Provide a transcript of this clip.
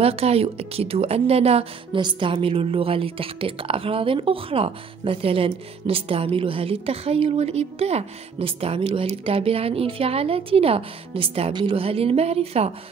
الواقع يؤكد أننا نستعمل اللغة لتحقيق أغراض أخرى، مثلا نستعملها للتخيل والإبداع، نستعملها للتعبير عن انفعالاتنا، نستعملها للمعرفة.